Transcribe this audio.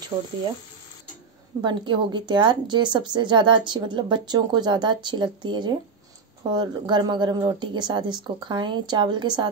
छोड़ दिया। बन के होगी तैयार। ये सबसे ज़्यादा अच्छी, मतलब बच्चों को ज़्यादा अच्छी लगती है ये। और गर्मा गर्म रोटी के साथ इसको खाएं, चावल के साथ।